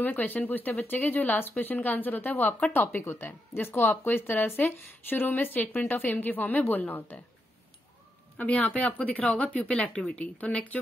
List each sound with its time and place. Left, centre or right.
0.0 s a woman's voice: left
8.4 s a woman's voice: left